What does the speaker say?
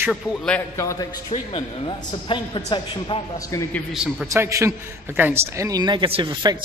Triple layer Guardex treatment, and that's a paint protection pack that's going to give you some protection against any negative effects.